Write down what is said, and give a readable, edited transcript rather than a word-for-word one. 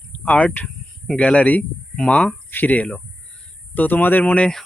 Art gallery মা ফিরে এলো। তো তোমাদের মনে